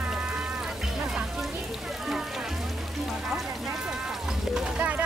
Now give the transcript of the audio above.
ได้